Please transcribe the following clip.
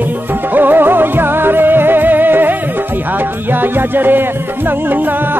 ꯑꯣ ꯌꯥꯔꯦ, ꯑꯩꯍꯥꯛ ꯏꯌꯥ ꯌꯥꯖꯔꯦ ꯅꯪꯅ꯫